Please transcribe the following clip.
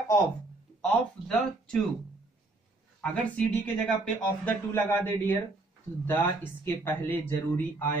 Of the two. अगर CD के जगह पे of the two लगा they dear, तो द इसके पहले जरूरी आए।